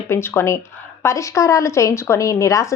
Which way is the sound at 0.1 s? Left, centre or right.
Left.